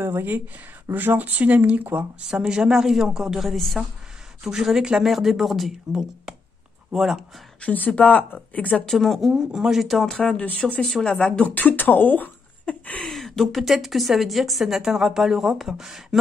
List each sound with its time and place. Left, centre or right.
0.0 s speech: right
2.2 s a woman's voice: centre
7.6 s speech: left
8.8 s a woman's voice: centre
9.3 s a woman's voice: centre
10.0 s a woman's voice: centre
11.1 s speech: centre
11.5 s speech: left
12.6 s a sound: left
13.0 s a woman's voice: centre